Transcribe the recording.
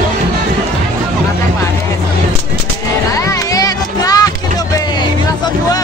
Até parece. É, no crack, meu bem! Vila São João!